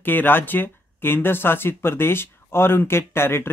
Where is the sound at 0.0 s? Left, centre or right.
Left.